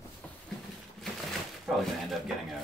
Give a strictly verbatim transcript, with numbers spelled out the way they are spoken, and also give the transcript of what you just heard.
Probably gonna end up getting a